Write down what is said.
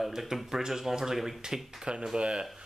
Like the bridge I was going for is like a big thick kind of a.